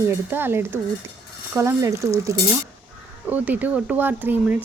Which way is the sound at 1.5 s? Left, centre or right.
Right.